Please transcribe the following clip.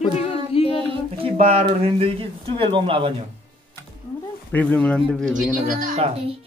कि बाह्र रेन्दे कि 12 बम लाबा न्यो। प्रिब्लम लान्दे बेबेना।